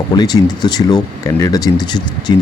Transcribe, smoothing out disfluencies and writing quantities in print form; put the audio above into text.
সকলেই চিন্তিত ছিল, ক্যান্ডিডেটরা চিন্তিত।